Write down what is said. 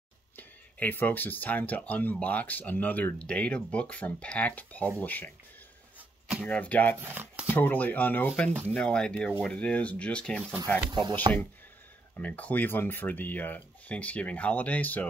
Hey folks, it's time to unbox another Databook from Packt Publishing. Here I've got totally unopened, no idea what it is, just came from Packt Publishing. I'm in Cleveland for the Thanksgiving holiday, so